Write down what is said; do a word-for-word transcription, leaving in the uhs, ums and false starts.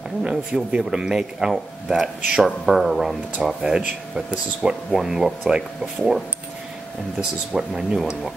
I don't know if you'll be able to make out that sharp burr around the top edge, but this is what one looked like before, and this is what my new one looks.